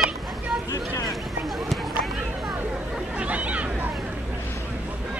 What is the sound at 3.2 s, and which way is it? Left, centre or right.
Chatter, centre.